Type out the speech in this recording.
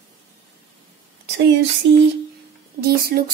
So you see, these look